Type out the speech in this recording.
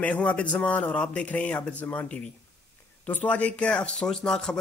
मैं हूं आबिद ज़मान और आप देख रहे हैं आबिद ज़मान टीवी। दोस्तों, आज एक अफसोसनाक खबर।